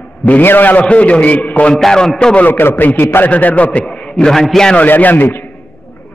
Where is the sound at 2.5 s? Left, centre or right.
Left.